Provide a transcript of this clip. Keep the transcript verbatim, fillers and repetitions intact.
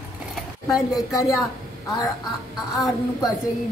पहले करया और, और नु कैसे।